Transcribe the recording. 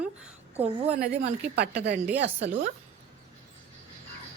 కొవ్వు అనేది మనకి పట్టదండి అస్సలు.